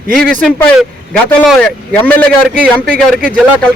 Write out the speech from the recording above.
ఈ విషయంపై గతంలో ఎమ్మెల్యే గారికి, ఎంపీ గారికి, జిల్లా కలెక్టర్.